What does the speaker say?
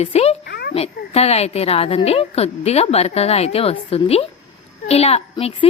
మెత్తగా అయితే రాదండి, కొద్దిగా బరకగా అయితే వస్తుంది. ఇలా మిక్సీ.